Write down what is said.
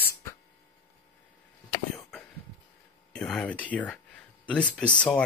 You have it here. Lyspesaur